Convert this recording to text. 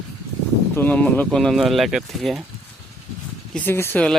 তুলনামূলক অন্যান্য এলাকা থেকে কিছু কিছু এলাকা।